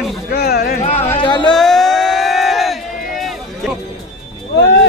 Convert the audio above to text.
चलो।